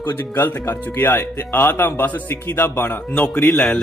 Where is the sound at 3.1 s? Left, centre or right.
Left.